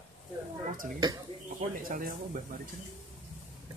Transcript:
Apa jenenge? Apa nek sale apa Mbah Marijan?